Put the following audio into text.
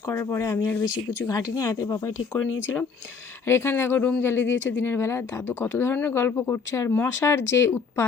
করার পরে আমি আর বেশি কিছু ঘাঁটিনি, আয়াতের পাপাই ঠিক করে নিয়েছিলাম। আর এখানে দেখো রুম জ্বালিয়ে দিয়েছে দিনের বেলা। দাদু কত ধরনের গল্প করছে, আর মশার যে উৎপাত।